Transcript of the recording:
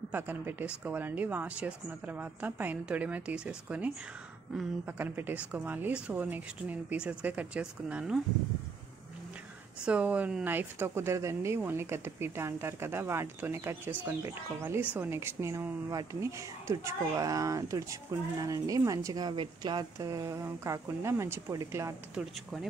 పక్కన పెట్టేసుకోవాలండి. వాష్ చేసుకున్న తర్వాత పైన తొడిమ తీసేసుకొని పక్కన పెట్టేసుకోవాలి. సో నెక్స్ట్ నేను పీసెస్గా కట్ చేసుకున్నాను. సో నైఫ్తో కుదరదండి, ఓన్లీ కత్తిపీట అంటారు కదా, వాటితోనే కట్ చేసుకొని పెట్టుకోవాలి. సో నెక్స్ట్ నేను వాటిని తుడుచుకుంటున్నానండి. మంచిగా వెట్ క్లాత్ కాకుండా మంచి పొడి క్లాత్ తుడుచుకొని.